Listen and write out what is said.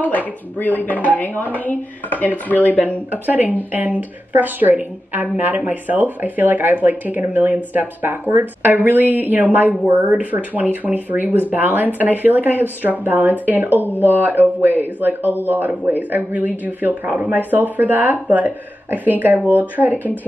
Like, it's really been weighing on me and it's really been upsetting and frustrating. I'm mad at myself. I feel like I've like taken a million steps backwards. I really, you know, my word for 2023 was balance, and I feel like I have struck balance in a lot of ways, like a lot of ways. I really do feel proud of myself for that, but I think I will try to